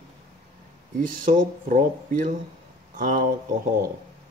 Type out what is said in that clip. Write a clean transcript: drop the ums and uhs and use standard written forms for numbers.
Isopropil alkohol.